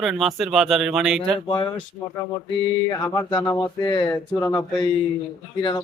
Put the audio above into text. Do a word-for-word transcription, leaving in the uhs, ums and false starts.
মাছের বাজারের মানে এটা বয়স মোটামুটি আমার জানা মতে চুরানব্বই তিরানব্বই।